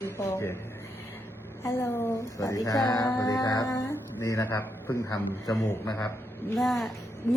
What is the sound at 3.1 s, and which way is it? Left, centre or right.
Speech, left.